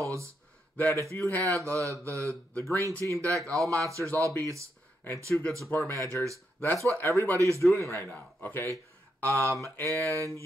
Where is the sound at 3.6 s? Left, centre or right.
Right.